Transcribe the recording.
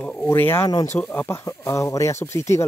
Urea non urea subsidi.